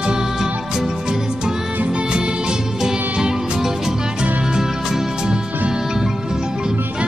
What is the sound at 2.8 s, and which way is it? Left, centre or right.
Music, centre.